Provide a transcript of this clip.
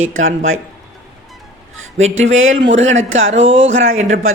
காண்பாய். வெற்றிவேல் முருகனுக்கு அரோகரா என்று.